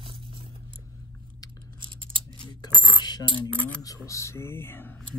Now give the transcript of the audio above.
Maybe a couple of shiny ones, we'll see.